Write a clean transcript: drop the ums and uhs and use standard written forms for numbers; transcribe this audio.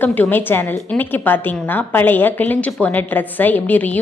Welcome to my channel. இன்றைக்கி பார்த்தீங்கன்னா பழைய கிழிஞ்சு போன ட்ரெஸ்ஸை எப்படி.